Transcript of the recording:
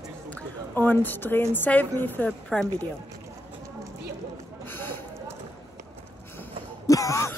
Und drehen Save Me für Prime Video.